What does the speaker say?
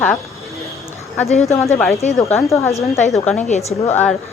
থাক। আর যেহেতু আমাদের বাড়িতেই দোকান, তো হাজব্যান্ড তাই দোকানে গিয়েছিল। আর